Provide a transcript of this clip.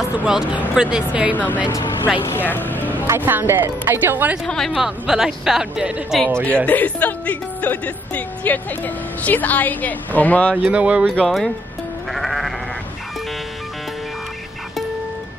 The world for this very moment right here. I found it. I don't want to tell my mom, but I found it. Oh, yes. There's something so distinct. Here, take it. She's eyeing it. Oma, you know where we're going?